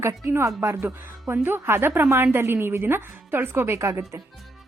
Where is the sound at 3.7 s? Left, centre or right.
Right.